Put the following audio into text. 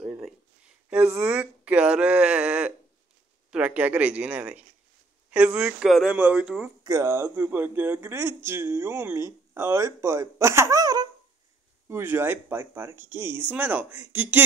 Velho. Esse cara é... Pra que agredir, né, velho? Esse cara é mal educado, pra que agredir, homem? Ai, pai, para. O Jai, pai, para. Que que é isso, menor? Que que